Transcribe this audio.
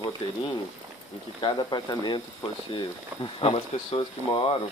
Roteirinho em que cada apartamento fosse umas pessoas que moram.